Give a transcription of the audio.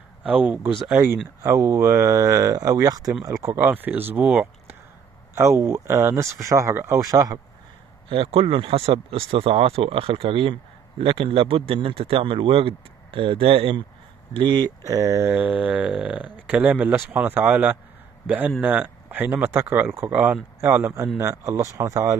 أو جزئين، أو يختم القرآن في أسبوع أو نصف شهر أو شهر، كل حسب استطاعته أخي الكريم. لكن لابد أن أنت تعمل ورد دائم لكلام الله سبحانه وتعالى، بأن حينما تقرأ القرآن اعلم أن الله سبحانه وتعالى.